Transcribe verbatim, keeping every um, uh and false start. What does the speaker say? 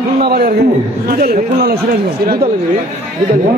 খুলনা বাড়ি আর কি, খুলনা সিরাজগঞ্জ।